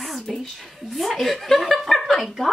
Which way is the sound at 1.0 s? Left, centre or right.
Centre.